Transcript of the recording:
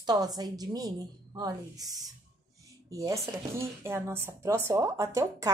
Gostosa aí de mini, olha isso. E essa daqui é a nossa próxima, ó, até o